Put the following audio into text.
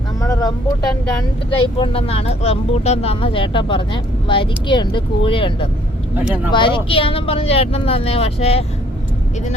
നമ്മുടെ റംബൂട്ടാൻ രണ്ട് ടൈപ്പ് ഉണ്ടെന്നാണ് റംബൂട്ടാൻ തന്ന ചേട്ടൻ പറഞ്ഞ. വരിക്കയുണ്ട്, കൂഴയുണ്ട്. വരിക്കയാന്നും പറഞ്ഞ ചേട്ടൻ തന്നെ. പക്ഷേ ഇതിന്.